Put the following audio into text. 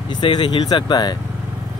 इस तरीके से हिल सकता है।